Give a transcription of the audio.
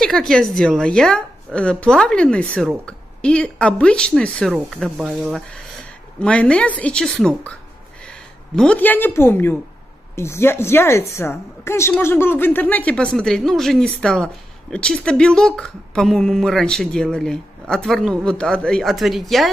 Как я сделала? Я плавленый сырок и обычный сырок добавила, майонез и чеснок. Ну вот я не помню, яйца. Конечно, можно было в интернете посмотреть, но уже не стало. Чисто белок, по-моему, мы раньше делали. Отварить яйца.